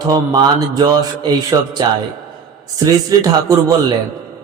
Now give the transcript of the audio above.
মান, যশ এইসব চায়। শ্রী শ্রী ঠাকুর বললেন,